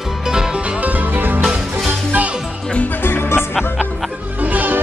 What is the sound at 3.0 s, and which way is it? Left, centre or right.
Music, left.